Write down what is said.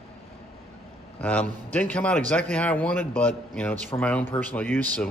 Didn't come out exactly how I wanted, but you know, it's for my own personal use, so